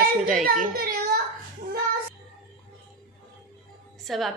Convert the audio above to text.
में जाएगी। सब आप।